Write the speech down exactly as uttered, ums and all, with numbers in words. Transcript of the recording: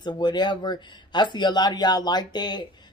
Or whatever. I see a lot of y'all like that.